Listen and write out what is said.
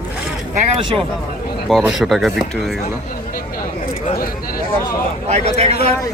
1100। 1200 টাকা বিক্রি হয়ে গেল। ভাই কত? 1000।